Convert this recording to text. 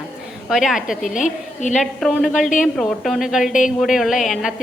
ഒരാറ്റത്തിലെ ഇലക്ട്രോണുകളുടെയും പ്രോട്ടോണുകളുടെയും കൂടെയുള്ള എണ്ണത്തിന്.